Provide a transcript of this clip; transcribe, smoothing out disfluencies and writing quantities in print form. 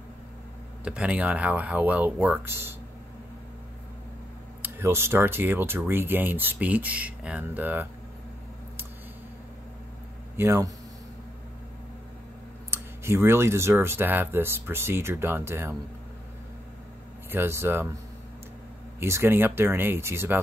Depending on how well it works, he'll start to be able to regain speech, and, you know, he really deserves to have this procedure done to him because he's getting up there in age. He's about